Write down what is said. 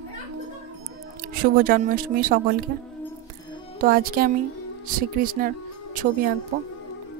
শুভ জন্মাষ্টমী সকলকে। তো আজকে আমি শ্রীকৃষ্ণের ছবি আঁকবো।